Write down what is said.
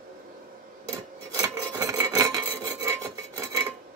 (no speech)